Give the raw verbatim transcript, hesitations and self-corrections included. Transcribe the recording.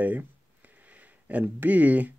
A, and B.